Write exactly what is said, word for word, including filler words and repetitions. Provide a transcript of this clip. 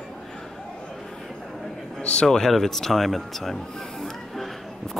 So ahead of its time at the time. Of